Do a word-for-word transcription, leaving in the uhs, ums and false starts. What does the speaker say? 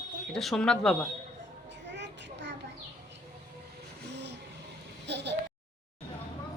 এটা সোমনাথ বাবা। বাবা।